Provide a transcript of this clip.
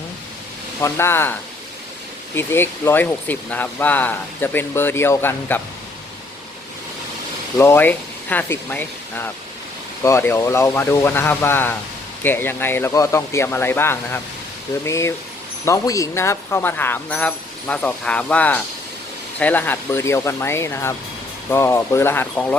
Honda PCX 160 นะครับ ว่าจะเป็นเบอร์เดียวกันกับ 150ไหมนะครับ ก็เดี๋ยวเรามาดูกันนะครับว่าแกะยังไงแล้วก็ต้องเตรียมอะไรบ้างนะครับ คือมีน้องผู้หญิงนะครับเข้ามาถามนะครับ มาสอบถามว่า ใช้รหัสเบอร์เดียวกันไหมนะครับ ก็เบอร์รหัสของ